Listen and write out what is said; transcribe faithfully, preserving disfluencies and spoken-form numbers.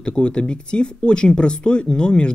Такой вот объектив, очень простой, но между